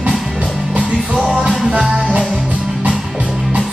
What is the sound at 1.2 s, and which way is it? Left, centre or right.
Music, right.